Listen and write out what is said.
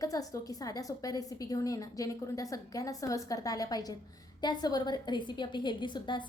एकच असतो की साध्या सोप्या रेसिपी घेऊन येणं, जेणेकरून त्या सगळ्यांना सहज करता आल्या पाहिजेत. त्याचबरोबर रेसिपी आपली हेल्दीसुद्धा.